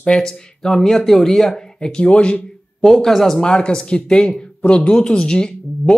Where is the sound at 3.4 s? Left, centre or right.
Centre.